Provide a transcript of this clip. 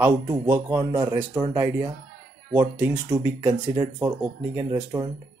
How to work on a restaurant idea, what things to be considered for opening a restaurant.